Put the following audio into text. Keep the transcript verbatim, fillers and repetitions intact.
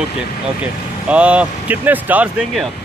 Okay okay, कितने stars देंगे आप?